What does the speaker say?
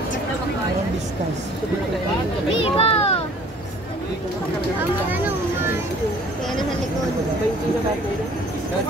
Parang discuss. Vivo! Ang ano, may. Kaya sa likod.